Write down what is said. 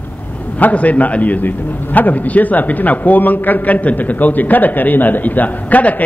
Haka Sayyidina Ali ya zai haka fitishe sa fitina ko man kankantan ta ka kauce, kada ka rena da ita, kada ka.